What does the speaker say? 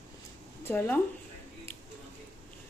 চলো।